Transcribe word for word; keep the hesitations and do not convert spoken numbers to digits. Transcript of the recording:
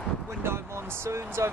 Window monsoons over.